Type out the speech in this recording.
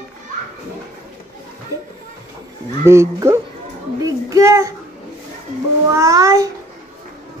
Big. Big boy.